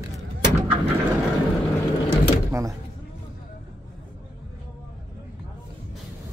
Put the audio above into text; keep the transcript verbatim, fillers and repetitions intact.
Mana.